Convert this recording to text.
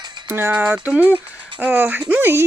Тому, ну і